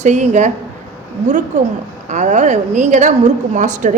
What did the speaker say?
செய்யுங்க. முறுக்கு, அதாவது நீங்கள் தான் முறுக்கு மாஸ்டரே.